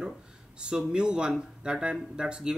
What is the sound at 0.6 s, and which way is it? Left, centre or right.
A man's voice, centre.